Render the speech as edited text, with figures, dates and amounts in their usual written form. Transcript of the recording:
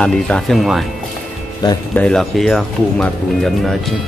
Đi ra phía ngoài. Đây là cái khu mà tù nhân chính.